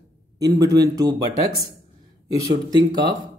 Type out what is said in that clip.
In between two buttocks, you should think of.